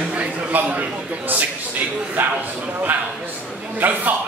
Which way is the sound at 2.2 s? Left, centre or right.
Right.